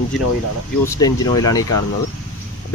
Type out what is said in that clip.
Engine ഓയിലാണ്, used engine ഓയിലാണ് ഈ കാണുന്നത്.